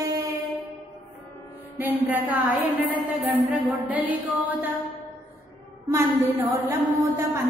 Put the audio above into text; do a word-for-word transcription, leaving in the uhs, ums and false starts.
నెండ్రకాయ నడత గండ్ర గొడ్డలి కోత మంది నోళ్ళ మూత.